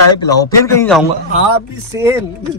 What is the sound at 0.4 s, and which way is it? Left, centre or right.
Speech, centre.